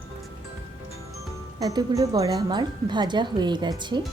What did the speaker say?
এতগুলো বড়া আমার ভাজা হয়ে গেছে।